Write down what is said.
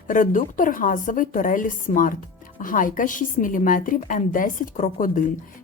Редуктор газовий Torelli Smart. Гайка 6 мм М10 крок 1.